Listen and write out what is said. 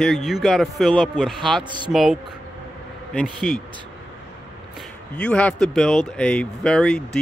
Here you got to fill up with hot smoke and heat. You have to build a very